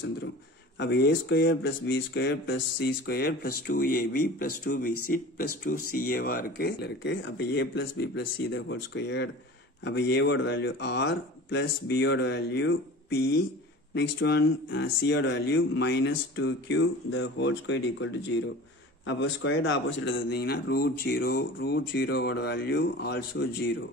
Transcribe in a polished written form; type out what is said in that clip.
வந்துடும். அப்போ a square plus b square plus c square plus 2ab plus 2bc plus 2 சிஏவாக இருக்குது. அப்போ a plus b plus c the whole square. அப்போ ஏவோட value R plus பியோட value B, next one சியோட value minus 2q the whole square equal to 0. அப்போ squared opposite எடுத்தீங்கன்னா root zero, root ஜீரோவோட value also zero.